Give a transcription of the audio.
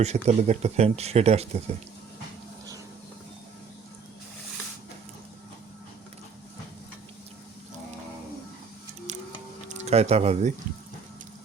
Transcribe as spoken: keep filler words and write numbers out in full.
সরিষার তেলের যে একটা সেন্ট সেটা আসতেছে। কায়তা ভাজি।